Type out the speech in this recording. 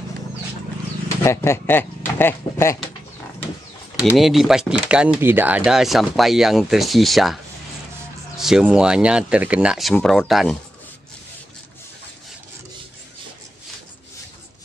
Hehehe. Ini dipastikan tidak ada sampah yang tersisa. Semuanya terkena semprotan.